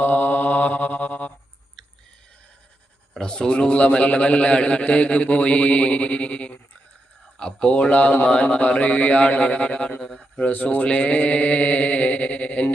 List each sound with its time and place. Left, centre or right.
0.0 s mantra: left
3.2 s a man's voice: centre
10.5 s speech: left
10.8 s a man's voice: left